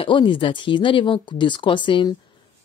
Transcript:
Own is that he's not even discussing.